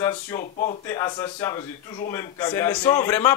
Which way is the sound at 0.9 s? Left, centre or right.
Centre.